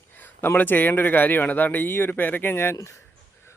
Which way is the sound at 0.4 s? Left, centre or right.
Left.